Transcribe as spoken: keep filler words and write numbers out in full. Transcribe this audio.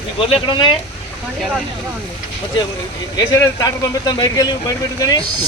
మీ గొర్రెలు ఎక్కడ ఉన్నాయి? వేసారు, ట్రాక్టర్ పంపిస్తాను, బయటికి వెళ్ళి బయట పెట్టుకొని.